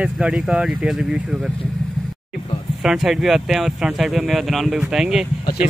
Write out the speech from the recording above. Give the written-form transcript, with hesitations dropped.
इस गाड़ी का डिटेल रिव्यू शुरू करते हैं। फ्रंट साइड भी आते हैं और फ्रंट साइड पे हमें अदनान भाई बताएंगे।